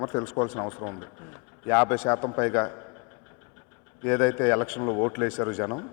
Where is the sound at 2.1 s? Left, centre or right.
Left.